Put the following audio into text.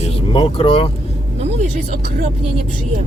Jest mokro. No mówię, że jest okropnie nieprzyjemnie.